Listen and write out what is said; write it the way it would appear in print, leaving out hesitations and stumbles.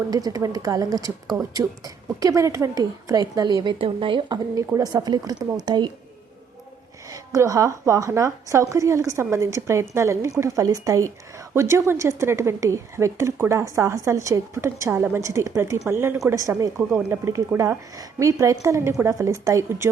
ఉండేటటువంటి కాలంగా చెప్పుకోవచ్చు. ముఖ్యమైనటువంటి ప్రయత్నాలు ఏవైతే ఉన్నాయో అవన్నీ కూడా సఫలీకృతం అవుతాయి. గృహ, వాహన సౌకర్యాలకు సంబంధించి ప్రయత్నాలన్నీ కూడా ఫలిస్తాయి. ఉద్యోగం చేస్తున్నటువంటి వ్యక్తులు కూడా సాహసాలు చేయకపోవడం చాలా మంచిది. ప్రతి పనులను కూడా శ్రమ ఎక్కువగా ఉన్నప్పటికీ కూడా మీ ప్రయత్నాలన్నీ కూడా ఫలిస్తాయి.